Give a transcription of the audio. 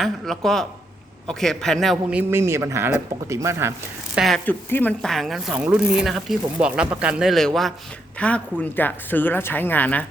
แล้วก็ โอเค panel พวกนี้ไม่มีปัญหาอะไรปกติมาตรฐาน แต่จุดที่มันต่างกัน 2 รุ่นนี้นะครับ ที่ผมบอกรับประกันได้เลยว่า ถ้าคุณจะซื้อแล้วใช้งานนะ